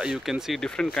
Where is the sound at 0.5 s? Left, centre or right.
Centre.